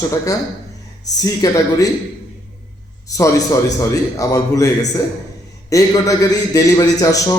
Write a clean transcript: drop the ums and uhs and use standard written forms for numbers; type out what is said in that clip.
টাকা। C category, sorry sorry sorry, আমার ভুল হয়ে গেছে। এ category delivery charge সহ।